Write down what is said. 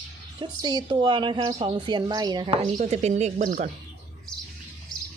ชุด4ตัวนะคะของเซียนใบนะคะ อันนี้ก็จะเป็นเลขเบิ้ลก่อน